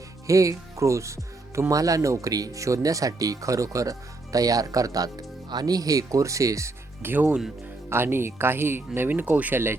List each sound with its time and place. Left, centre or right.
0.3 s speech: right
7.0 s speech: right